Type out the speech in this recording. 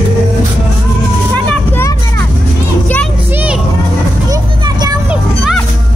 Sai da câmera! Gente, isso daqui é um... Ah!